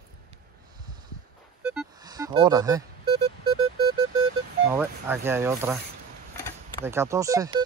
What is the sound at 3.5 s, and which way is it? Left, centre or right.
Music, right.